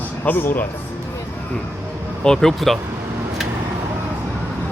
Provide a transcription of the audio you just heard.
밥을 먹으러 가자. 응. 어, 배고프다.